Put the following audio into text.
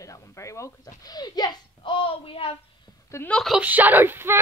That one very well because yes. Oh, we have the knockoff Shadow.